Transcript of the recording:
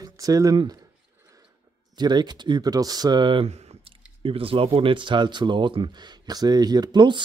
Zellen direkt über das Labornetzteil zu laden. Ich sehe hier Plus.